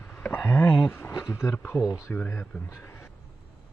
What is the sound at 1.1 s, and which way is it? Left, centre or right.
Speech, left.